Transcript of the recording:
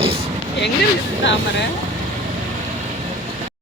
எங்க இருக்குது தாமரை?